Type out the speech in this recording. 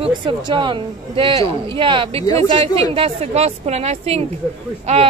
Books of John. Yeah, because I think that's the gospel, and I think.